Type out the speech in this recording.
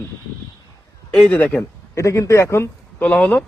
এই যে দেখেন, এটা কিন্তু এখন তোলা হলো।